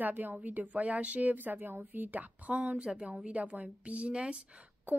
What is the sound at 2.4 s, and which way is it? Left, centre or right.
A woman's voice, right.